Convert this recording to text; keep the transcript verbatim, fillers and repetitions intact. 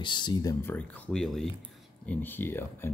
See them very clearly in here. And